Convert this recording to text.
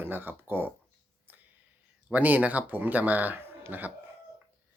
นะครับก็ วันนี้นะครับผมจะมานะครับ